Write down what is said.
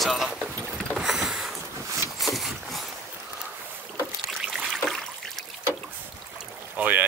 On him. Oh yeah,